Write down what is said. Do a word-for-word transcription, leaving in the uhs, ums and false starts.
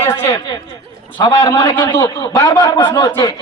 এসেছে, সবার মনে কিন্তু বারবার প্রশ্ন হচ্ছে।